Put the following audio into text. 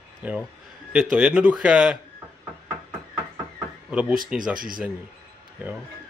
Jo. Je to jednoduché, robustní zařízení. Jo.